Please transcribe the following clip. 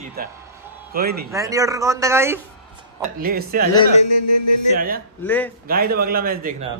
जीता, कोई नहीं। रैंडी ऑर्टन कौन था गाइस? ले इससे आ जा, ले, ले, ले, ले, ले, इससे आ जा। ले। गाइस अब अगला मैच देखना।